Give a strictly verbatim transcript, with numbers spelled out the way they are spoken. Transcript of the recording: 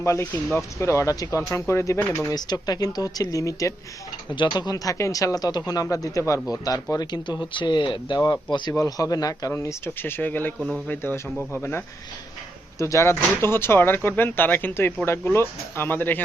লিখে ইনবক্স করে অর্ডারটি কনফার্ম করে দিবেন। এবং স্টকটা কিন্তু হচ্ছে লিমিটেড, যতক্ষণ থাকে ইনশাল্লাহ ততক্ষণ আমরা দিতে পারবো, তারপরে কিন্তু হচ্ছে দেওয়া পসিবল হবে না, কারণ স্টক শেষ হয়ে গেলে কোনোভাবেই দেওয়া সম্ভব হবে না। তো যারা দ্রুত হচ্ছে অর্ডার করবেন তারা কিন্তু এই প্রোডাক্টগুলো আমাদের এখানে।